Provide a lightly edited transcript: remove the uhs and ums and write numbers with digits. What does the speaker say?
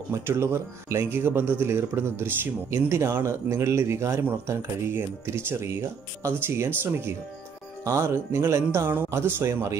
മറ്റുള്ളവർ ലൈംഗിക ബന്ധത്തിൽ ഏർപ്പെടുന്ന ദൃശ്യമോ എന്തിനാണ് നിങ്ങളിലെ വികാരമുണർത്താൻ കഴിയുക എന്ന് തിരിച്ചറിയുക, അത് ചെയ്യാൻ ശ്രമിക്കുക. 6, നിങ്ങൾ എന്താണോ അത് സ്വയം അറിയുക.